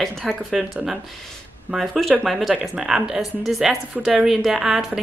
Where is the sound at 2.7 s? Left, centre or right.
Centre.